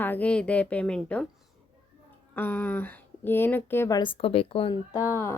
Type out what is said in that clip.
ಹಾಗೇ ಇದೆ ಪೇಮೆಂಟು. ಏನಕ್ಕೆ ಬಳಸ್ಕೋಬೇಕು ಅಂತ.